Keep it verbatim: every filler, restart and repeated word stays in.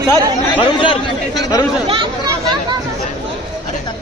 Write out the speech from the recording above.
Sir, Varun sir, Varun sir.